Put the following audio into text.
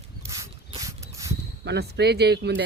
మనం స్ప్రే చేయకముందే.